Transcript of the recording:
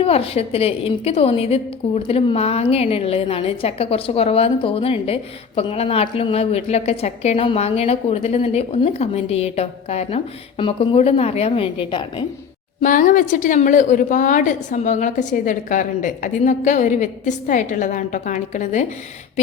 വർഷത്തിൽ എനിക്ക് തോന്നിയത് കൂടുതലും മാങ്ങയാണ് ഉള്ളതെന്നാണ്. ചക്ക കുറച്ച് കുറവാന്ന് തോന്നുന്നുണ്ട്. അപ്പോൾ നിങ്ങളെ നാട്ടിലും നിങ്ങളെ വീട്ടിലൊക്കെ ചക്കയാണോ മാങ്ങയാണോ കൂടുതലെന്നുണ്ടെങ്കിൽ ഒന്ന് കമൻറ്റ് ചെയ്യട്ടോ. കാരണം നമുക്കും കൂടെ ഒന്ന് അറിയാൻ വേണ്ടിയിട്ടാണ്. മാങ്ങ വെച്ചിട്ട് നമ്മൾ ഒരുപാട് സംഭവങ്ങളൊക്കെ ചെയ്തെടുക്കാറുണ്ട്. അതിൽ നിന്നൊക്കെ ഒരു വ്യത്യസ്തമായിട്ടുള്ളതാണ് കേട്ടോ കാണിക്കണത്.